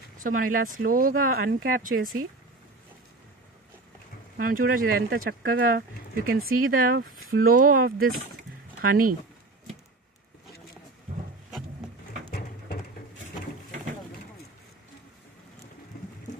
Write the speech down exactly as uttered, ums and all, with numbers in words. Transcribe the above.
So మనం ఇలా స్లోగా అన్క్యాప్ చేసి మనం చూడొచ్చు ఇది ఎంత చక్కగా you can see the flow of this honey.